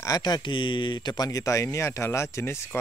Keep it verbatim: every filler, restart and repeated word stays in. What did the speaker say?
Ada di depan kita ini adalah jenis.